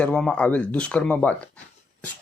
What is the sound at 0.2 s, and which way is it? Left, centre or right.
Speech, centre.